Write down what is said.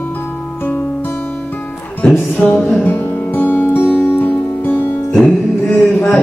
嘘がうまい。